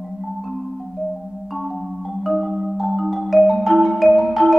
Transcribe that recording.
(no speech)